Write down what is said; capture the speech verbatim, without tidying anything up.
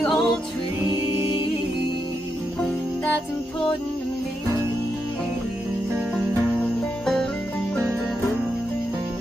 Old tree that's important to me.